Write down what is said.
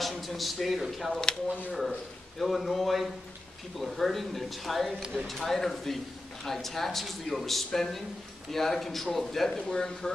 Washington State or California or Illinois. People are hurting, they're tired of the high taxes, the overspending, the out-of-control debt that we're incurring.